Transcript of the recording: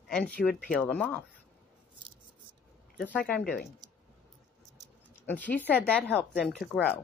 And she would peel them off, just like I'm doing. And she said that helped them to grow.